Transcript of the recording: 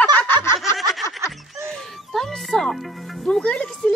Tansa, dugay lagi sila.